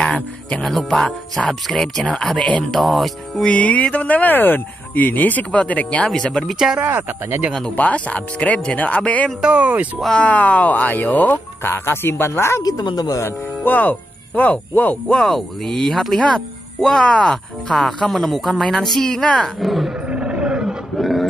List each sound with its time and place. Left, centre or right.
0.0 s speech: centre
0.7 s speech: centre
3.4 s speech: centre
6.8 s speech: right
7.7 s speech: left
9.4 s speech: centre
10.1 s speech: left
11.6 s speech: left
12.6 s speech: left
13.2 s speech: left
15.1 s speech: centre
19.9 s roar: centre
21.0 s a sound: centre